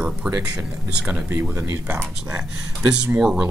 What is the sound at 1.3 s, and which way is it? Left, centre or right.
Speech, right.